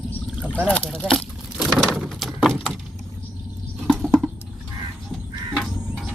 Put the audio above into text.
തൽക്കാലം കേട്ടോ.